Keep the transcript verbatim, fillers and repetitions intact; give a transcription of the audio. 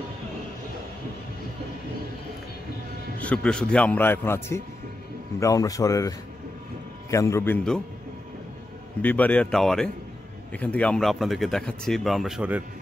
সুপ্রিয় সুধী, আমরা এখন আছি ব্রাহ্মণবাড়িয়া শহরের কেন্দ্রবিন্দু বিবাড়িয়া টাওয়ারে। এখান থেকে আমরা আপনাদেরকে দেখাচ্ছি ব্রাহ্মণবাড়িয়া শহরের।